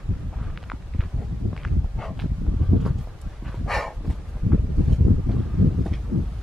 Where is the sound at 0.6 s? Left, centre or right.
Centre.